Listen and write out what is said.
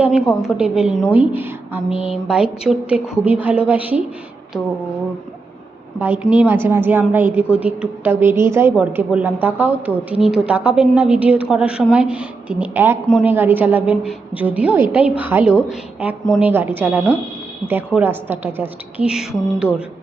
আমি কমফোর্টেবল নই। আমি বাইক চড়তে খুবই ভালোবাসি। তো বাইক নিয়ে মাঝে মাঝে আমরা এদিক ওদিক টুকটাক বেরিয়ে যাই। বরকে বললাম তাকাও, তো তিনি তো তাকাবেন না ভিডিও করার সময়, তিনি এক মনে গাড়ি চালাবেন। যদিও এটাই ভালো, এক মনে গাড়ি চালানো। দেখো রাস্তাটা জাস্ট কি সুন্দর।